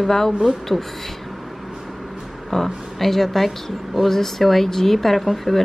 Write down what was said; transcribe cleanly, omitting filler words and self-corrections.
Ativar o Bluetooth. Ó, aí já tá aqui. Use o seu ID para configurar.